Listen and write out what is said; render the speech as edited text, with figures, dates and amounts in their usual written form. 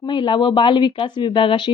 महिला व बाल विकास विभागाशी.